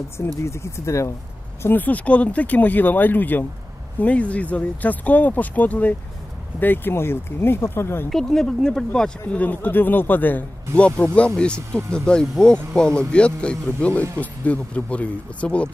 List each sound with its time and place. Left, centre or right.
0.4 s speech: left
1.6 s speech: left
8.1 s speech: centre